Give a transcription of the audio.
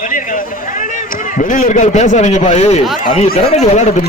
வெளியில இருக்காது பேசாதீங்கப்பா. ஏய், அவங்க திறமைக்கு விளையாட.